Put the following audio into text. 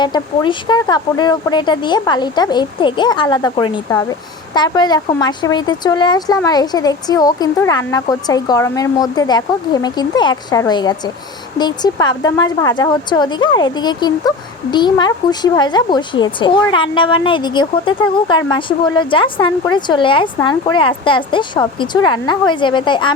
একটা পরিষ্কার কাপড়ের ওপরে এটা দিয়ে বালিটা এর থেকে আলাদা করে নিতে হবে। তারপরে দেখো মাসির বাড়িতে চলে আসলাম, আর এসে দেখছি ও কিন্তু রান্না করছে। এই গরমের মধ্যে দেখো ঘেমে কিন্তু একসার হয়ে গেছে। দেখছি পাবদা মাছ ভাজা হচ্ছে ওদিকে, আর এদিকে কিন্তু ডিম আর কুশি ভাজা বসিয়েছে। ওর রান্না বান্না এদিকে হতে থাকুক, আর মাসি বললো যা স্নান করে চলে আয়, স্নান করে আস্তে আস্তে সব কিছু রান্না হয়ে যাবে। তাই।